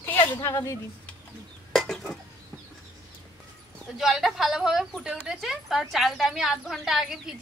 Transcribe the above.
ঠিক আছে, ঢাকা দিয়ে দিন। তো জলটা ভালোভাবে ফুটে উঠেছে। তার চালটা আমি আধ ঘন্টা আগে ভিজিয়ে।